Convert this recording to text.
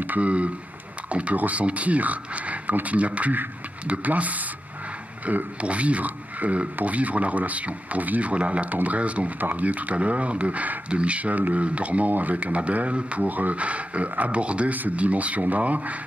Qu'on peut ressentir quand il n'y a plus de place pour vivre la relation, pour vivre la tendresse dont vous parliez tout à l'heure, de Michel Dormand avec Annabelle, pour aborder cette dimension-là.